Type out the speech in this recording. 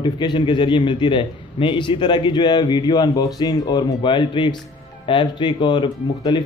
Notification के ज़रिए मिलती रहे। मैं इसी तरह की जो है वीडियो अनबॉक्सिंग और mobile tricks, app trick और मुख्तलिफ़।